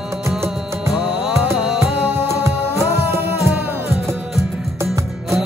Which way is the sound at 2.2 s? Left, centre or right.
Right.